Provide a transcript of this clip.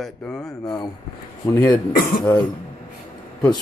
That done, and I went ahead and put